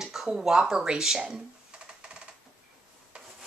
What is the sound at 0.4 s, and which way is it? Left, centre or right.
Speech, centre.